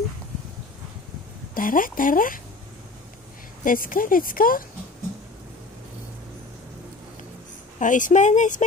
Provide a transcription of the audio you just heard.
Tara, tara. Let's go, let's go. Oh, smile na, smile.